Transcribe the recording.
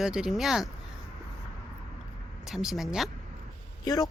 보여드리면 잠시만요.